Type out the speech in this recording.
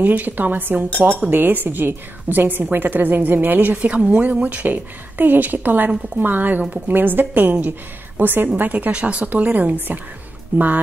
Tem gente que toma assim um copo desse de 250 a 300 ml e já fica muito, muito cheio. Tem gente que tolera um pouco mais, um pouco menos, depende. Você vai ter que achar a sua tolerância. Mas